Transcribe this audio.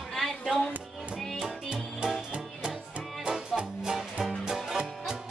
I don't mean maybe, just had a ball.